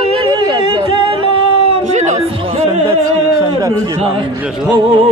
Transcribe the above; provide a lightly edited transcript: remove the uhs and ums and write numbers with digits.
Nie wierzę. Żydostwo. Sendecki tam gdzieś.